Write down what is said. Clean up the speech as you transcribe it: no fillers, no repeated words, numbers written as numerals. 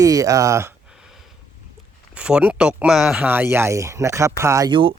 ฝนตกมาหาใหญ่นะครับ พายุ